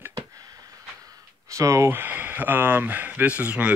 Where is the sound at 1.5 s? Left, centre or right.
Right.